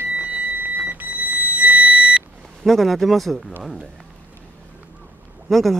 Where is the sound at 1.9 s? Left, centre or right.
Centre.